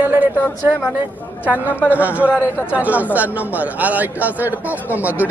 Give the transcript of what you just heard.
এটা হচ্ছে মানে 4 নাম্বার এবং জোড়ার এটা 4 নাম্বার। 4 নম্বর, আর একটা আছে এটা 5 নম্বর।